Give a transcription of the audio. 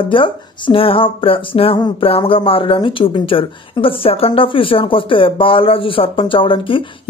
మధ్య స్నేహం ప్రేమగా మారడాన్ని చూపించారు. ఇంకా సెకండ్ హాఫ్ విషయానికి వస్తే బాలరాజు సర్పంచ్ అవడానికి